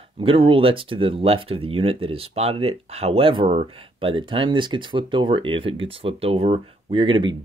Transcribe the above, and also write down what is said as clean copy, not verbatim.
I'm going to rule that's to the left of the unit that has spotted it. However, by the time this gets flipped over, if it gets flipped over, we are going to be